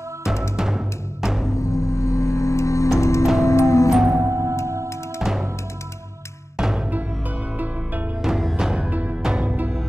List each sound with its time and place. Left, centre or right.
0.2 s music: centre
1.5 s music: left
3.9 s music: centre
4.2 s music: right
5.2 s music: centre
6.5 s music: centre
7.5 s music: right
8.2 s music: centre
8.8 s music: right
9.1 s music: centre